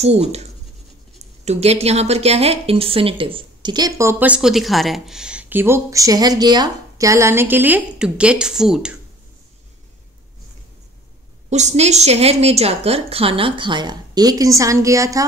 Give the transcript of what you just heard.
Food. To get यहां पर क्या है? इन्फिनेटिव, ठीक है, पर्पस को दिखा रहा है कि वो शहर गया क्या लाने के लिए? To get food. उसने शहर में जाकर खाना खाया। एक इंसान गया था।